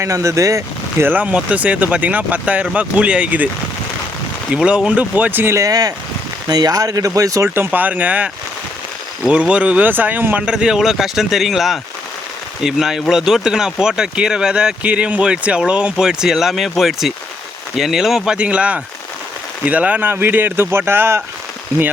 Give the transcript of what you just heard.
வந்தது. இதெல்லாம் மொத்தம் சேர்த்து பார்த்தீங்கன்னா 10,000 ரூபாய் கூலி ஆயிக்குது. இவ்வளோ உண்டு போச்சுங்களே, நான் யாருக்கிட்ட போய் சொல்லட்டும் பாருங்கள். ஒரு ஒரு விவசாயம் பண்ணுறது எவ்வளோ கஷ்டம் தெரியுங்களா? இப்போ நான் இவ்வளோ தூரத்துக்கு நான் போட்ட கீரை விதை கீரையும் போயிடுச்சு, அவ்வளோவும் போயிடுச்சு, எல்லாமே போயிடுச்சு. என் நிலைமை பார்த்தீங்களா? இதெல்லாம் நான் வீடியோ எடுத்து போட்டால் நீ.